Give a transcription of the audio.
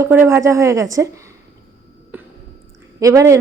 করে ভাজা হয়ে গেছে। এবার এর